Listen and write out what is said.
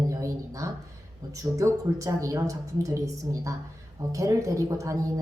여인이나 주교, 골짜기 이런 작품들이 있습니다. 개를 데리고 다니는